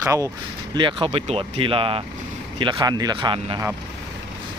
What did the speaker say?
เรียกเข้าไปตรวจทีละคันทีละคันนะครับ